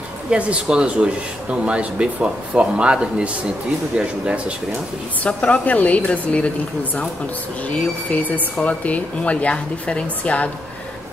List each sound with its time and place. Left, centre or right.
0.3 s speech: right
5.2 s a woman's voice: left